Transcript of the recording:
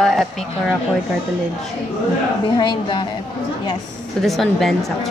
Epicoracoid cartilage. Behind the, yes. So this one bends actually.